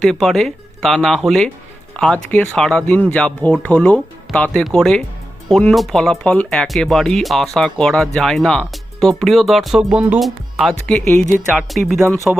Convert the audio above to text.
পারে, তা না হলে আজকে সারাদিন যা ভোট হলো তাতে করে অন্য ফলাফল একেবারেই আশা করা যায় না। তো প্রিয় দর্শক বন্ধু, আজকে এই যে চারটি বিধানসভা।